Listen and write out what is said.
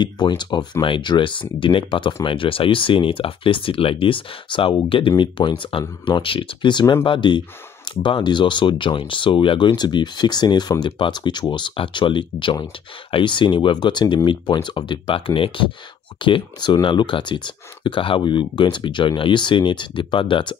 Midpoint of my dress, the neck part of my dress. Are you seeing it? I've placed it like this. So I will get the midpoint and notch it. Please remember the band is also joined, so we are going to be fixing it from the part which was actually joined. Are you seeing it? We have gotten the midpoint of the back neck. Okay, so now look at it. Look at how we're going to be joining. Are you seeing it? The part that